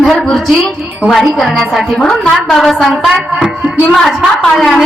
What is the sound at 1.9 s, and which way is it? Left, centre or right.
Speech, centre.